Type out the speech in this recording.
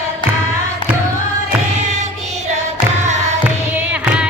લાગ્યો રે ગિરધારી.